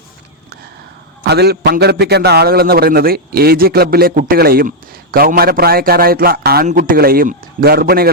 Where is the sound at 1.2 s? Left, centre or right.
Right.